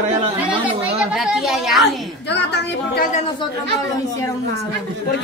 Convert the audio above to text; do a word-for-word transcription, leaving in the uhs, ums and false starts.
La tía Yane. Jonathan, ¿y por qué el de nosotros no lo hicieron nada?